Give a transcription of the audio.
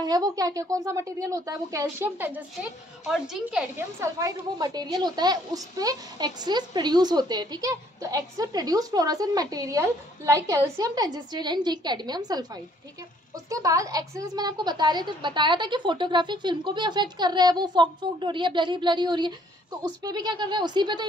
है वो क्या क्या कौन सा मटेरियल होता है, वो कैल्शियम टंगस्टेट और zinc cadmium sulphide वो मटेरियल होता है, उस पर एक्सरेज प्रोड्यूस होते हैं, ठीक है। तो X-ray produce fluorescent material like calcium tungstate and zinc cadmium sulphide, ठीक है। उसके बाद एक्सरेज मैंने आपको बताया था कि फोटोग्राफिक फिल्म को भी अफेक्ट कर रहा है, वो फॉग फॉग हो रही है, ब्लरी ब्लरी हो रही है, तो उस पर भी क्या कर रहा है, उसी पे तो।